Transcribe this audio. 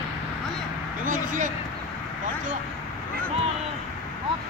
Kemal bizi. Parçala.